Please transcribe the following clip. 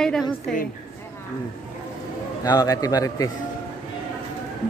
Ay, da Jose. Tawa kay Marites.